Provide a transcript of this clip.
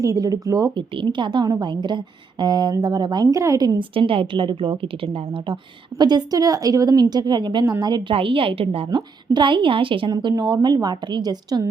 രീതിയിലൊരു ഗ്ലോ കിട്ടി. എനിക്കതാണ് ഭയങ്കര എന്താ പറയുക, ഭയങ്കരമായിട്ട് ഇൻസ്റ്റന്റ് ആയിട്ടുള്ളൊരു ഗ്ലോ കിട്ടിയിട്ടുണ്ടായിരുന്നു കേട്ടോ. അപ്പോൾ ജസ്റ്റ് ഒരു 20 മിനിറ്റൊക്കെ കഴിഞ്ഞപ്പോഴേ നന്നായിട്ട് ഡ്രൈ ആയിട്ടുണ്ടായിരുന്നു. ഡ്രൈ ആയ ശേഷം നമുക്ക് നോർമൽ വാട്ടറിൽ ജസ്റ്റ് ഒന്ന്